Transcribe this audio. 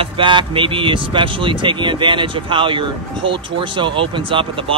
Back, maybe especially taking advantage of how your whole torso opens up at the bottom.